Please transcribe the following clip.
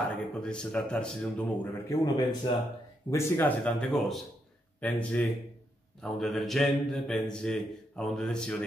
Che potesse trattarsi di un tumore, perché uno pensa in questi casi tante cose, pensi a un detergente, pensi a un detersivo.